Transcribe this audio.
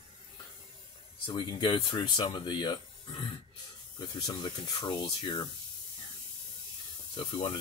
So we can go through some of the controls here. So if we wanted